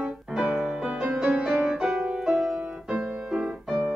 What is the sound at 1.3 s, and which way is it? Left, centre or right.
Music, centre.